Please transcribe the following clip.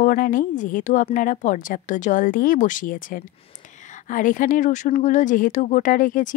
নেই, যেহেতু আপনারা পর্যাপ্ত জল দিয়েই বসিয়েছেন। আর এখানে রসুনগুলো যেহেতু গোটা রেখেছি,